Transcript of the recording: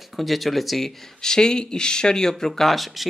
খুঁজে চলেছি, সেই ঈশ্বরীয় প্রকাশ, সেই।